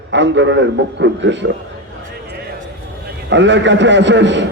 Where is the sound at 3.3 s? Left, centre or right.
Right.